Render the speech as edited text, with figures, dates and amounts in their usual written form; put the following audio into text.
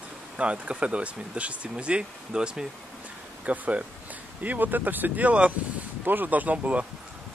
А, это кафе до 8. До 6 музей, до 8 кафе. И вот это все дело тоже должно было.